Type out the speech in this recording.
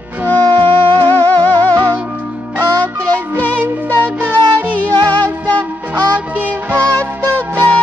Ó presença gloriosa, ó que rosto.